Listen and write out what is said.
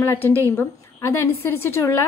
Attend ചെയ്യുമ്പം അതനുസരിച്ചിട്ടുള്ള.